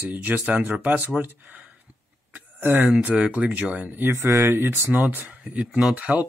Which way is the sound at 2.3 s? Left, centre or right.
Right.